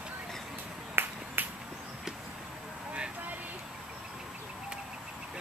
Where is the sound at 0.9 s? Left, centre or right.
Right.